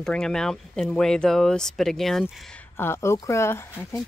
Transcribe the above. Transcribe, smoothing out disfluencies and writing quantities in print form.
Bring them out and weigh those. But again, okra, I think.